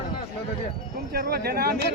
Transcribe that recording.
तुमच्या रोज आहे ना आम्ही.